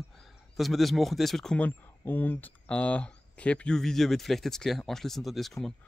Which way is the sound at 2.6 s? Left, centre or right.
Left.